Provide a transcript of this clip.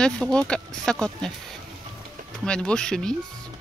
9,59 € pour mettre vos chemises.